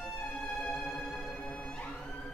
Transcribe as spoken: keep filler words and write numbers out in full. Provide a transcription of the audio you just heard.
(no speech)